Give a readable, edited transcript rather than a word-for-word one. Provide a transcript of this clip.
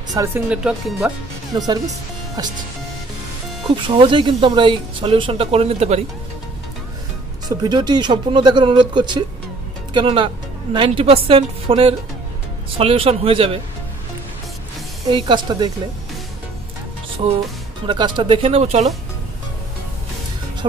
Searching network কিংবা no service আসছে। খুব সহজেই কিন্তু আমরা এই সলিউশনটা করে নিতে পারি। সো ভিডিওটি সম্পূর্ণ দেখার অনুরোধ করছি, কেননা 90% ফোনের সলিউশন হয়ে যাবে এই কাজটা দেখলে। সো আমরা কাজটা দেখে নেব, চলো।